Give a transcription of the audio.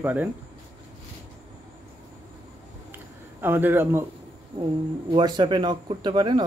পারেন, আমাদের হোয়াটসঅ্যাপে নক করতে পারেন।